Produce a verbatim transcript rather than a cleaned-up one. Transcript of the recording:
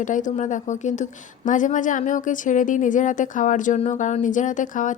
সেটাই তোমরা দেখো। কিন্তু মাঝে মাঝে আমি ওকে ছেড়ে দিই নিজের হাতে খাওয়ার জন্য, কারণ নিজের হাতে খাওয়ার।